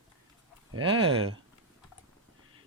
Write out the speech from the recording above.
Yeah.